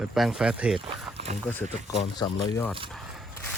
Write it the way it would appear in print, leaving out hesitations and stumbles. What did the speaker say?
เป็นแปลงแฟร์เทรดของเกษตรกร300ยอด